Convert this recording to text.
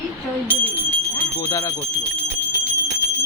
চৌধুরী। গোদারা গোত্র।